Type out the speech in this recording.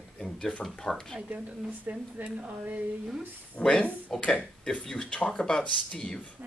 In different parts. I don't understand when I use When? Okay, if you talk about Steve,